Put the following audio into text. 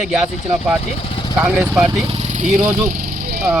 Gas ఇచ్చిన party Congress party. ఈరోజు.